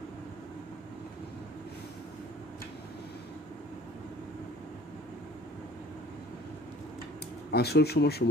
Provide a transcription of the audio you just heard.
আসল সমান।